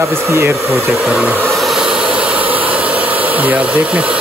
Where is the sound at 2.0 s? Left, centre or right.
Centre.